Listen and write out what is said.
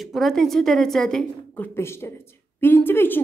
Burada neçə dərəcədir? 45 dərəcə. Birinci və ikinci.